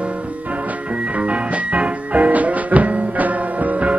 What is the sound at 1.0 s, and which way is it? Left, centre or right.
Music, right.